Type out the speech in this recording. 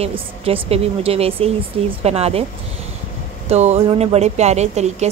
इस ड्रेस पे भी मुझे वैसे ही स्लीव्स बना दें। तो उन्होंने बड़े प्यारे तरीके।